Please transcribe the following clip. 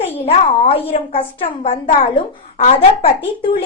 1000 கஷ்டம் வந்தாலும் அதை பத்தி துளி.